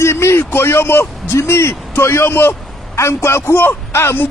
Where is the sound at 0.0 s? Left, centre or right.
Left.